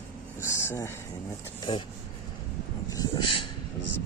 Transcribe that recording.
І все, і ми тепер аж.